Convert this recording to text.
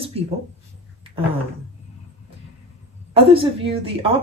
People. Others of you, the